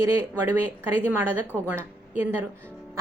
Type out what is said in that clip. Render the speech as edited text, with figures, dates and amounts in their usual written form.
ಸೀರೆ, ಒಡವೆ ಖರೀದಿ ಮಾಡೋದಕ್ಕೆ ಹೋಗೋಣ ಎಂದರು.